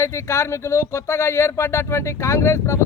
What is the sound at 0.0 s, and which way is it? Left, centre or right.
A man's voice, left.